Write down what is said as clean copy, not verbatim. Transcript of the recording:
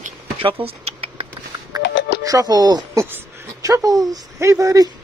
Truffles. Truffles. Truffles. Hey, buddy.